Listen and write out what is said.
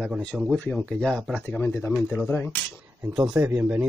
La conexión wifi, aunque ya prácticamente también te lo traen. Entonces, bienvenido.